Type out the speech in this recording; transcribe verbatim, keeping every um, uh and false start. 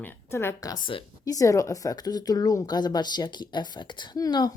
Tyle kasy. I zero efektu. To lunka, zobaczcie, jaki efekt. No.